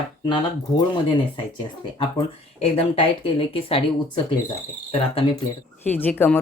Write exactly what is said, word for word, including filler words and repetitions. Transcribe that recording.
आपणाला घोळमध्ये नेसायची असते. आपण एकदम टाईट केले की साडी उचकली जाते. तर आता मी प्लेट ही जी कमर.